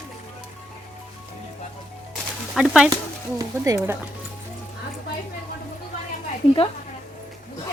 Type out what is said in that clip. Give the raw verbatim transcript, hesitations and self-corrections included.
అటు పై. ఓ దేవుడా. ఇంకా.